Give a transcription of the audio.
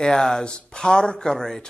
as parcere,